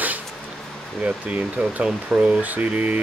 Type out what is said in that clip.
We got the Intellitone Pro CD.